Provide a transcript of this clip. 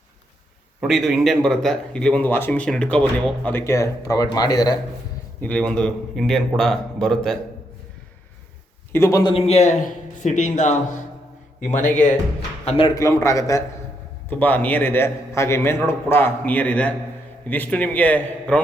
ನೋಡಿ, ಇದು ಇಂಡಿಯನ್ ಬರುತ್ತೆ. ಇಲ್ಲಿ ಒಂದು ವಾಷಿಂಗ್ ಮಿಷಿನ್ ಇಟ್ಕೋಬೋದು ನೀವು, ಅದಕ್ಕೆ ಪ್ರೊವೈಡ್ ಮಾಡಿದ್ದಾರೆ. ಇಲ್ಲಿ ಒಂದು ಇಂಡಿಯನ್ ಕೂಡ ಬರುತ್ತೆ. ಇದು ಬಂದು ನಿಮಗೆ ಸಿಟಿಯಿಂದ ಈ ಮನೆಗೆ 12 ಕಿಲೋಮೀಟ್ರ್ ಆಗುತ್ತೆ. ತುಂಬ ನಿಯರ್ ಇದೆ. ಹಾಗೆ ಮೇನ್ ರೋಡ್ ಕೂಡ ನಿಯರ್ ಇದೆ. ಇದಿಷ್ಟು ನಿಮಗೆ ಗ್ರೌಂಡ್.